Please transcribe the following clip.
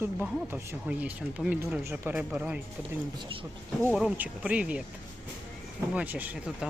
Тут багато всього є. Вон помідори вже перебирають, подивимося, що тут. О, Ромчик, привіт. Бачиш, і тут.